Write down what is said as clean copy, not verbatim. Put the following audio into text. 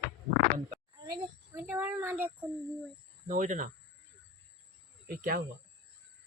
ওইটা আমার মা দেখুন। না, ওইটা না। এই ক্যা হুয়া?